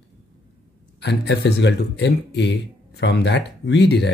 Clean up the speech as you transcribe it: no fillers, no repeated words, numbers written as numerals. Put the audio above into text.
And F is equal to ma. From that we derive.